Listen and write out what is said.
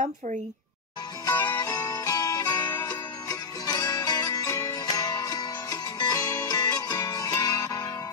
Humphrey.